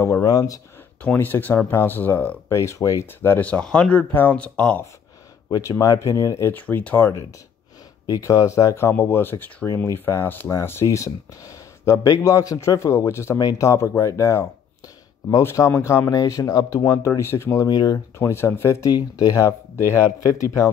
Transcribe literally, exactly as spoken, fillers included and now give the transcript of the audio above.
Runs, twenty-six hundred pounds as a base weight. That is a hundred pounds off, which in my opinion, it's retarded because that combo was extremely fast last season. The big block centrifugal, which is the main topic right now. The most common combination up to one thirty-six millimeter, twenty-seven fifty. They have they had fifty pounds.